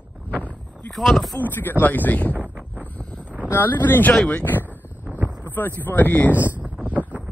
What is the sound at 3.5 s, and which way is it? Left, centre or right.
Speech, left.